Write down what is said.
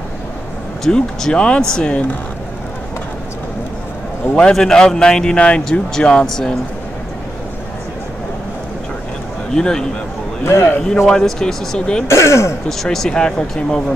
Duke Johnson. 11 of 99, Duke Johnson. You know why this case is so good? Because Tracy Hackler came over.